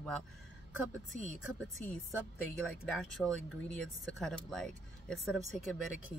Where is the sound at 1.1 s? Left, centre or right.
Right.